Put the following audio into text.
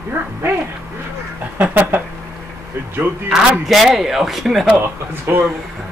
You're a man. Hey, Jody. I'm gay. Okay, no. Oh, that's horrible.